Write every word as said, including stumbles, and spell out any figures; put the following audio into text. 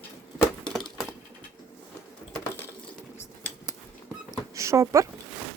Шопер.